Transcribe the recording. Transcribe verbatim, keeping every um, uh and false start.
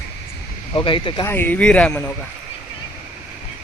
हो का, इथं काय आहे? विहीर आहे म्हणा. हो का.